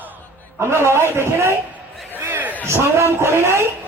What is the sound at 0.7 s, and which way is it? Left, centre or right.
A man's voice, right.